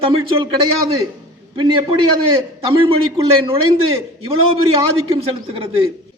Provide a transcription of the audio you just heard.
தமிழ் சொல் கிடையாது. பின் எப்படி அது தமிழ் மொழிக்குள்ளே நுழைந்து இவ்வளவு பெரிய ஆதிக்கம் செலுத்துகிறது?